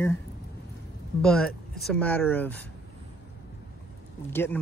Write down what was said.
But it's a matter of getting them.